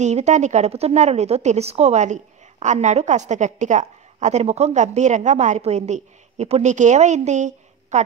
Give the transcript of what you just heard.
జీవితాన్ని గడుపుతున్నారో లేదో తెలుసుకోవాలి అన్నాడు కాస్త గట్టిగా. అతని ముఖం గంభీరంగా మారిపోయింది. ఇప్పుడు నీకేమైంది?